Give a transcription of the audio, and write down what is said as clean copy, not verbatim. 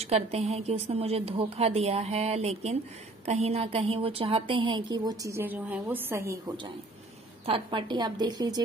करते हैं कि उसने मुझे धोखा दिया है, लेकिन कहीं ना कहीं वो चाहते हैं कि वो चीज़ें जो हैं वो सही हो जाएं। थर्ड पार्टी आप देख लीजिए।